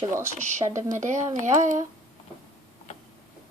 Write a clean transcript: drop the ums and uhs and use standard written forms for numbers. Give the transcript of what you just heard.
Hva som skjedde med det, men ja.